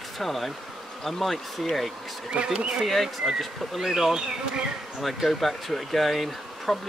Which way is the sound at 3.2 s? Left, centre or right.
Centre.